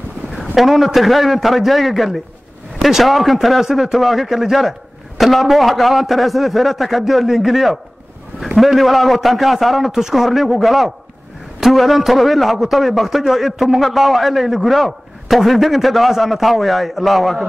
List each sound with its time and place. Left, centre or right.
0.3 s a man's voice: centre